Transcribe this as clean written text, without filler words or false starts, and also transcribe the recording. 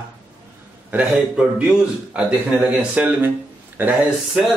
रहे प्रोड्यूस और देखने लगे सेल में, रहे सेल।